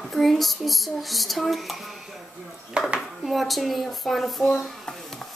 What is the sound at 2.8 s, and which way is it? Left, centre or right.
Speech, centre.